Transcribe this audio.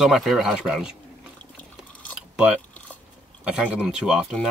Still my favorite hash browns, but I can't get them too often now.